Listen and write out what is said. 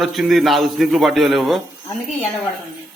వచ్చింది, 4 స్నింకులు పడ్డాయో లేవో. అందుకే ఎండ పడుతుంది.